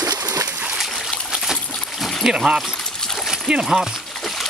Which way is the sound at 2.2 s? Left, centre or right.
Centre.